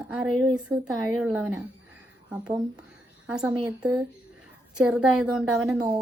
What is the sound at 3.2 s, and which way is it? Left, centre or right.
A woman's voice, centre.